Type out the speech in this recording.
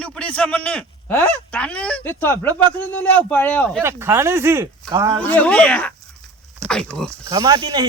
ઉપડી છે મને. હે? તાને. તે થોભલો પકડીને લે ઉપાડ્યો. એ તો ખાણ છે. એવું? ખમાતી નહીં.